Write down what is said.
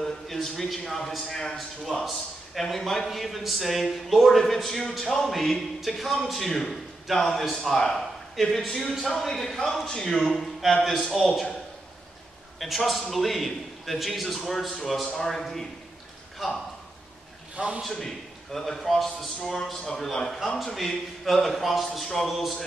is reaching out his hands to us. And we might even say, Lord, if it's you, tell me to come to you down this aisle. If it's you, tell me to come to you at this altar. And trust and believe that Jesus' words to us are indeed, come. Come to me across the storms of your life. Come to me across the struggles.